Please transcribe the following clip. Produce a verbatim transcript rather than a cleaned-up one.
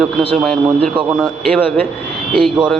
দক্ষিণেশ্বর মায়ের মন্দির কখনো এভাবে এই গরম।